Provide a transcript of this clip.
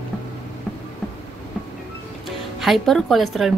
Hyperkolesterol.